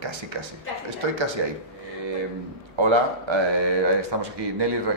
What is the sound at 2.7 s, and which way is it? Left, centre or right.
Speech, right.